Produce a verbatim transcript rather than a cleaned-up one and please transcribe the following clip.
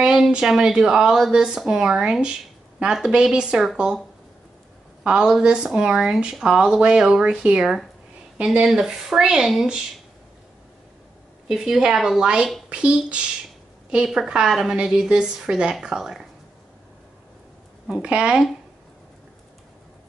Fringe, I'm going to do all of this orange, not the baby circle, all of this orange all the way over here. And then the fringe, if you have a light peach apricot, I'm going to do this for that color. Okay?